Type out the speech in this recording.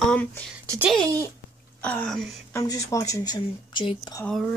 Today, I'm just watching some Jake Paul.